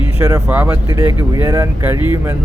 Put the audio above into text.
ഈശ്വരഭാവത്തിലേക്ക് ഉയരാൻ കഴിയുമെന്ന്.